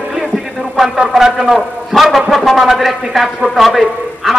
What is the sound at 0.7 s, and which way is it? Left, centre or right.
A man's voice, centre.